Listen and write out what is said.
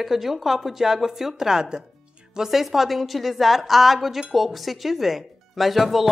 Cerca de um copo de água filtrada. Vocês podem utilizar água de coco se tiver, mas já vou